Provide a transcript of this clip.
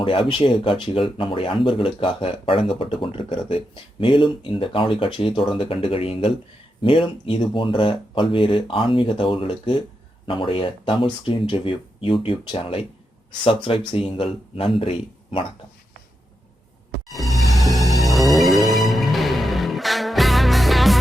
நம்முடைய அபிஷேக காட்சிகள் நம்முடைய அன்பர்களுக்காக வழங்கப்பட்டு கொண்டிருக்கிறது. மேலும் இந்த காணொளி காட்சியை தொடர்ந்து கண்டுகழியுங்கள். மேலும் இது போன்ற பல்வேறு ஆன்மீக தகவல்களுக்கு நம்முடைய தமிழ் ஸ்கிரீன் ரிவ்யூ யூடியூப் சேனலை சப்ஸ்கிரைப் செய்யுங்கள். நன்றி, வணக்கம்.